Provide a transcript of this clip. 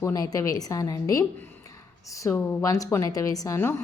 Spoon అయితే వేసానండి. So 1 spoon అయితే వేసాను.